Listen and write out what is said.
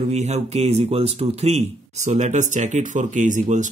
We have k is equals to 3. So let us check it for k is equals